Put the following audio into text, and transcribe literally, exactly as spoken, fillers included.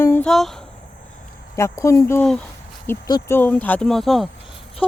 그래서 약혼도 잎도 좀 다듬어서.